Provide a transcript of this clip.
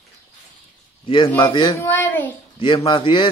10 más 10. 19. 10 más 10.